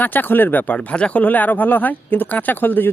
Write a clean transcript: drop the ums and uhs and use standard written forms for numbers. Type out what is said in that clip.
কাঁচা খোলের ব্যাপার, ভাজা খোল হলে আরও ভালো হয়, কিন্তু কাঁচা খোল দিয়ে।